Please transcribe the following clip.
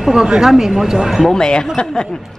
不過其他味冇咗。冇味啊！